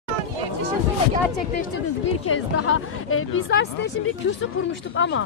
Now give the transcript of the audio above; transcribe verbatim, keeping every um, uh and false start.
Şimdi gerçekleştirdiniz bir kez daha. Ee, bizler sizler için bir kürsü kurmuştuk ama.